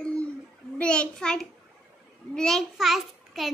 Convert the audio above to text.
Breakfast.